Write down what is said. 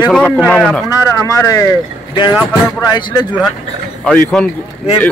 এইখন আপোনাৰ আমাৰ ডেঙা ফালৰ পৰা আহিছিলে, যোৰহাট। আৰু এইখন?